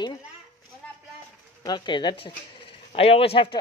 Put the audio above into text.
Okay, that's. I always have to.